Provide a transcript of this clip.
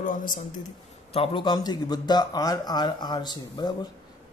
આને શાંતિથી. તો આપણું કામ થઈ ગયું. બધા R R R છે, બરાબર.